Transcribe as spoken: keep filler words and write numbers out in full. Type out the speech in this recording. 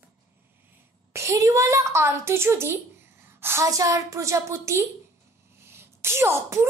ফেরিওয়ালা আনত যদি হাজার প্রজাপতি, কি অপূর্ব।